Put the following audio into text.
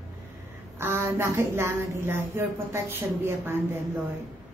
Na kailangan nila. Your protection be upon them, Lord.